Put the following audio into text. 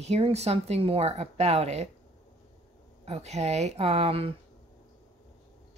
Hearing something more about it. Okay.